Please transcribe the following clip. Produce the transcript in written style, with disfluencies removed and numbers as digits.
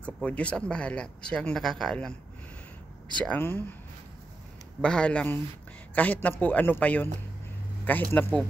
Ko po, Diyos ang bahala. Siya ang nakakaalam. Siya ang bahalang kahit na po ano pa yun. Kahit na po.